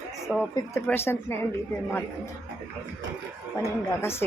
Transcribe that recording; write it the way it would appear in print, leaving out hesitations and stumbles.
So, 50% ngayon dito yung mga paninda kasi.